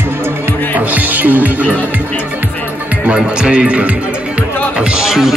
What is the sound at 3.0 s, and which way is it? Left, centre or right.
Music, centre.